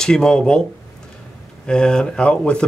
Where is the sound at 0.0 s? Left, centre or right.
Centre.